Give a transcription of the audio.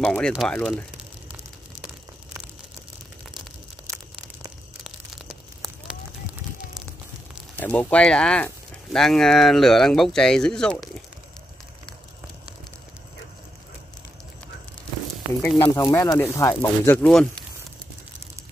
Bỏng cái điện thoại luôn này. Để bố quay đã, đang lửa đang bốc cháy dữ dội. Đứng cách 5-6 mét là điện thoại bỏng rực luôn.